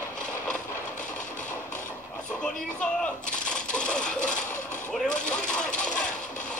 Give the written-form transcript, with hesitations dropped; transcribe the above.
あそこにいるぞ。俺は逃げる。